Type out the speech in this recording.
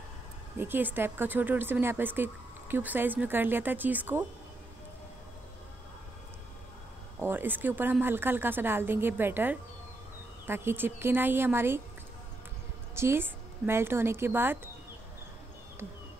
देखिए इस टाइप का छोटे छोटे से मैंने यहाँ पर इसके क्यूब साइज़ में कर लिया था चीज़ को। और इसके ऊपर हम हल्का हल्का सा डाल देंगे बैटर ताकि चिपके ना ये हमारी चीज़ मेल्ट होने के बाद। तो।